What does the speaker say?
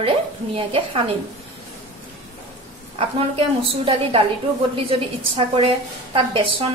ধুনীয়াকৈ সানিম। আপোনালোকে মচুৰ দালিটোৰ বদলি যদি ইচ্ছা কৰে তাত বেচন।